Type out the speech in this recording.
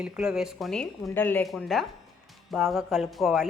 మిల్క్లో వేసుకొని ఉండలు లేకుండా బాగా కలుపుకోవాలి.